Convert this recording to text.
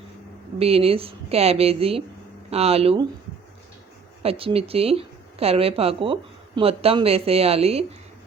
Beans, cabbage, ఆలు, పచ్చిమిర్చి, కరివేపాకు మొత్తం వేసేయాలి.